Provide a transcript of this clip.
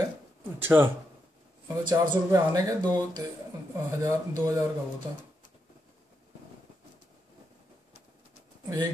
अच्छा। मतलब 400 रुपये आने के, 2000 का वो था। एक।